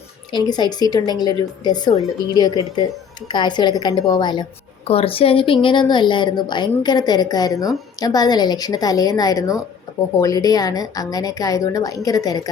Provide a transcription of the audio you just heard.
എനിക്ക് side seat ഉണ്ടെങ്കിലൊരു രസമുള്ളൂ, video ഒക്കെ എടുത്ത് കാഴ്ചകളൊക്കെ കണ്ടു പോവാമല്ലോ. കുറച്ച് കഴിഞ്ഞപ്പോൾ ഇങ്ങനെയൊന്നും അല്ലായിരുന്നു, ഭയങ്കര തിരക്കായിരുന്നു. ഞാൻ പറഞ്ഞല്ലോ ഇലക്ഷന്റെ തലേന്നായിരുന്നു, അപ്പോൾ ഹോളിഡേ ആണ്, അങ്ങനെയൊക്കെ ആയതുകൊണ്ട് ഭയങ്കര തിരക്കായിരുന്നു.